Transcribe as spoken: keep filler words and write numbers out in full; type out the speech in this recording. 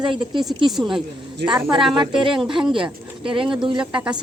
যাই দেখতেছি কিছু নাই। তারপর আমার ট্রেন ভাঙ্গিয়া ট্রেনে দুই লাখ টাকা।